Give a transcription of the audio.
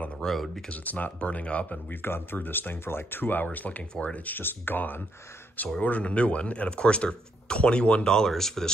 On the road because it's not burning up, and we've gone through this thing for like 2 hours looking for it. It's just gone. So I ordered a new one, and of course they're $21 for this.